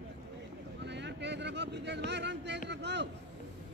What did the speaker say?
यार तेज रखो ब्रिजेश भाई, रन तेज रखो।